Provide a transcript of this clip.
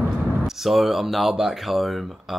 So I'm now back home.